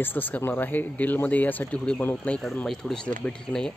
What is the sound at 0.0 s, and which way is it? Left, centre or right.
Speech, left.